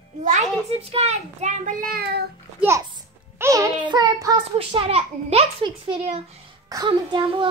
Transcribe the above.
Like and subscribe down below. Yes. And for a possible shout out next week's video, comment down below.